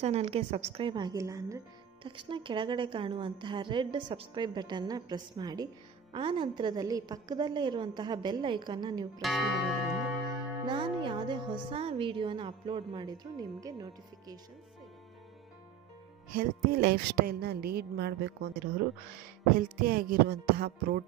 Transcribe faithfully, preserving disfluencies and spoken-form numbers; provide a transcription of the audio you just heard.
ಚಾನಲ್ಗೆ ಸಬ್ಸ್ಕ್ರೈಬ್ ಆಗಿಲ್ಲ ಅಂದರೆ ತಕ್ಷಣ ಕೆಳಗಡೆ ಕಾಣುವಂತಹ ರೆಡ್ ಸಬ್ಸ್ಕ್ರೈಬ್ ಬಟನ್ನ ಪ್ರೆಸ್ ಮಾಡಿ. ಆ ನಂತರದಲ್ಲಿ ಪಕ್ಕದಲ್ಲೇ ಇರುವಂತಹ ಬೆಲ್ ಐಕಾನ್ನ ನೀವು ಪ್ರೆಸ್ ಮಾಡೋದ್ರಿಂದ ನಾನು ಯಾವುದೇ ಹೊಸ ವಿಡಿಯೋನ ಅಪ್ಲೋಡ್ ಮಾಡಿದರೂ ನಿಮಗೆ ನೋಟಿಫಿಕೇಷನ್ ಸಿಗುತ್ತೆ. ಹೆಲ್ತಿ ಲೈಫ್ ಸ್ಟೈಲ್ನ ಲೀಡ್ ಮಾಡಬೇಕು ಅಂದಿರೋರು ಹೆಲ್ತಿಯಾಗಿರುವಂತಹ ಪ್ರೋಟೀನ್.